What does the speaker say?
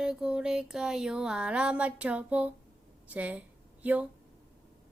고를까요? 알아맞혀 보세요.